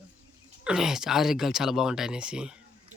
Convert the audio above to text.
ఆరోగ్యాలు చాలా బాగుంటాయి అనేసి.